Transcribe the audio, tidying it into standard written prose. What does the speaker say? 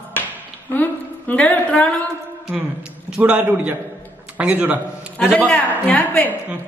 ചൂടായിട്ട് കുടിക്കാം, ഭയങ്കര ചൂടാ. അതല്ല, ഞാൻ.